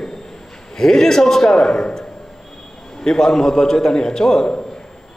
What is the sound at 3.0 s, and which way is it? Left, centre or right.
A man's voice, centre.